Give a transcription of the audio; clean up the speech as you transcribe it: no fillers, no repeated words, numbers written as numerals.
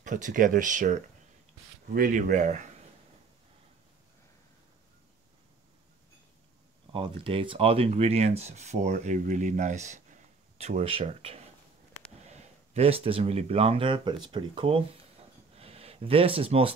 Put together shirt. Really rare. All the dates, all the ingredients for a really nice tour shirt. This doesn't really belong there, but it's pretty cool. This is most